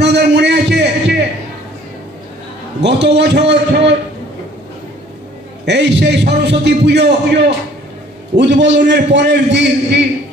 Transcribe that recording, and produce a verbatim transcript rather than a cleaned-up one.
আপনাদের মনে আছে গত বছর এই সেই সরস্বতী পুজো উদ্বোধনের পরের দিন।